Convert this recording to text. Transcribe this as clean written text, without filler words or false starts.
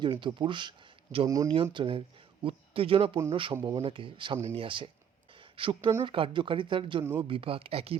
জনিত পুরুষ জন্ম নিয়ন্ত্রণের উত্তেজনাপূর্ণ সম্ভাবনাকে সামনে নিয়ে আসে। শুক্রাণুর কার্যকারিতার জন্য বিপাক একই।